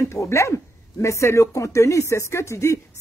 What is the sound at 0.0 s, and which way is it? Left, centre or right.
Speech, left.